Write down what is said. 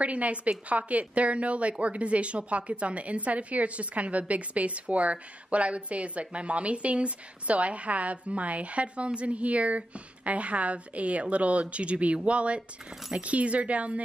Pretty nice big pocket. There are no like organizational pockets on the inside of here. It's just kind of a big space for what I would say is like my mommy things. So I have my headphones in here. I have a little Jujube wallet. My keys are down